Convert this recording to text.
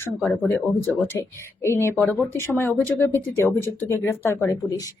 করে বলে অভিযোগ ওঠে। এই নিয়ে পরবর্তী সময় অভিযোগের ভিত্তিতে অভিযুক্তকে গ্রেফতার করে পুলিশ।